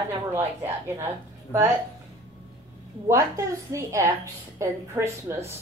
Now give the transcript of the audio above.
I never liked that, you know. But what does the X in Christmas